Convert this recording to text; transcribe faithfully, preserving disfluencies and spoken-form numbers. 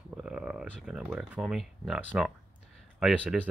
Uh, is it gonna work for me? No, it's not. Oh yes, it is.